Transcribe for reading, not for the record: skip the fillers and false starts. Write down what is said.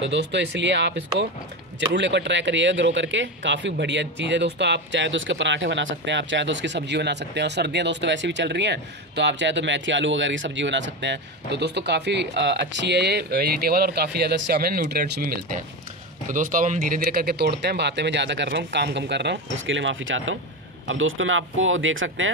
तो दोस्तों इसलिए आप इसको ज़रूर एक बार ट्राई करिएगा ग्रो करके, काफ़ी बढ़िया चीज़ है दोस्तों। आप चाहे तो उसके पराठे बना सकते हैं, आप चाहे तो उसकी सब्जी बना सकते हैं। और सर्दियाँ दोस्तों वैसे भी चल रही हैं तो आप चाहे तो मेथी आलू वगैरह की सब्जी बना सकते हैं। तो दोस्तों काफ़ी अच्छी है ये वेजिटेबल और काफ़ी ज़्यादा इससे हमें न्यूट्रिएंट्स भी मिलते हैं। तो दोस्तों अब हम धीरे धीरे करके तोड़ते हैं, बातें मैं ज़्यादा कर रहा हूँ, काम कम कर रहा हूँ, उसके लिए माफ़ी चाहता हूँ। अब दोस्तों मैं आपको देख सकते हैं।